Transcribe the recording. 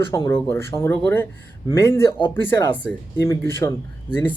সংগ্রহ করে মেইন যে অফিসার আছে ইমিগ্রেশন, যিনি।